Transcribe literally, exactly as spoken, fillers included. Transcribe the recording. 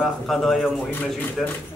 قضايا مهمة جدا.